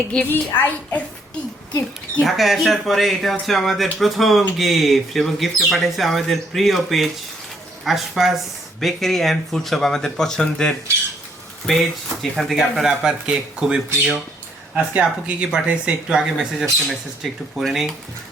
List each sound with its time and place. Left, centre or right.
0.1 s a woman's voice: left
2.2 s speech: centre